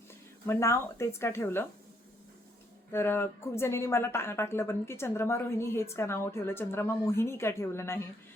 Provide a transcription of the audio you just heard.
मग नाव तेच का ठेवलं? तर खूप जणींनी मला टाकलं पण की चंद्रमा रोहिणी हेच का नाव ठेवलं, चंद्रमा मोहिनी का ठेवलं नाही?